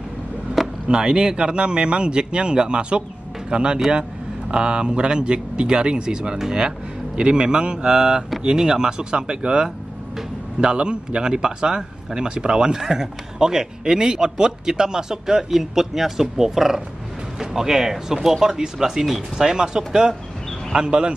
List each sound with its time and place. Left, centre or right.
0.8 s a man's voice: right